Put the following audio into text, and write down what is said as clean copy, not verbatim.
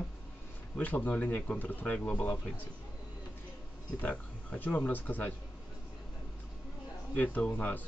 Вышло обновление Counter-Strike Global Offensive. Итак, хочу вам рассказать. Это у нас.